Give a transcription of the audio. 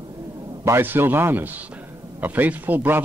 By Silvanus, a faithful brother.